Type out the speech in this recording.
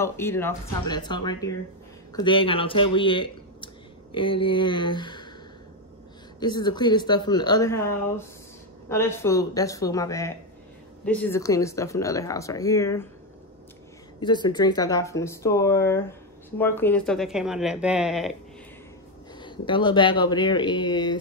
Eat it off the top of that top right there, because they ain't got no table yet. And then this is the cleanest stuff from the other house. Oh, that's food. That's food, my bad. This is the cleanest stuff from the other house right here. These are some drinks I got from the store. Some more cleaning stuff that came out of that bag. That little bag over there is